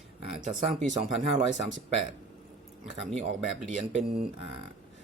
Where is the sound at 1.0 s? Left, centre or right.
Right.